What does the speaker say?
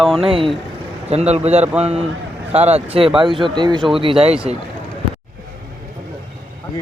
નહીં, જનરલ બજાર પણ સારા જ છે, 2200 2300 સુધી જાય છે.